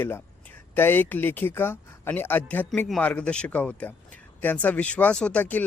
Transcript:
केला. त्या एक लेखिका आणि आध्यात्मिक मार्गदर्शिका होत्या. त्यांचा विश्वास होता की.